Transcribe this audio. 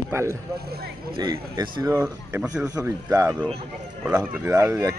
Sí, hemos sido solicitados por las autoridades de aquí.